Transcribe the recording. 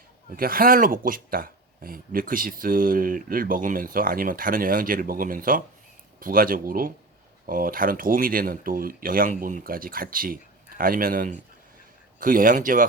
그냥 한 알로 먹고 싶다. 예, 밀크시슬을 먹으면서 아니면 다른 영양제를 먹으면서 부가적으로 다른 도움이 되는 또 영양분까지 같이, 아니면은 그 영양제와